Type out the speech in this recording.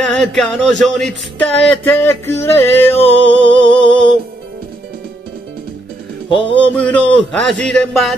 彼女に伝えてくれよ。ホームの端で待。